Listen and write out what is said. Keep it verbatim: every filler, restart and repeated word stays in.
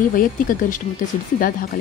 ವೈಯಕ್ತಿಕ ಗರಿಷ್ಠ ಮೊತ್ತ ಸಿಡಿಸಿದ ದಾಖಲೆ.